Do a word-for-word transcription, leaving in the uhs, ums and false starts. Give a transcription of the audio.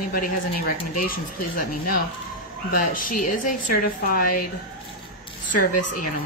Anybody has any recommendations, please let me know. But she is a certified service animal.